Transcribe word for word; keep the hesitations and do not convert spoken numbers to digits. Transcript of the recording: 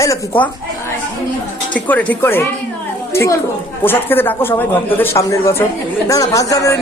এই লক্ষ্মী ক, ঠিক করে ঠিক করে ঠিক প্রসাদ খেতে ডাকো সবাই ভক্তদের সামনের বছর। না না, ফার্স্ট জানুয়ারি।